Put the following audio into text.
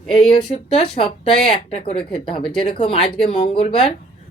এই ওষুধটা সপ্তাহে একটা করে খেতে হবে। যেরকম আজকে মঙ্গলবার,